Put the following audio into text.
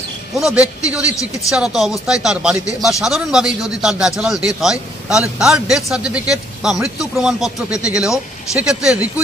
কোনো ব্যক্তি যদি চিকিৎসারত অবস্থায় তার বাড়িতে বা সাধারণভাবেই যদি তার ন্যাচারাল ডেথ হয়, তাহলে তার ডেথ সার্টিফিকেট বা মৃত্যু প্রমাণপত্র পেতে গেলেও সেক্ষেত্রে।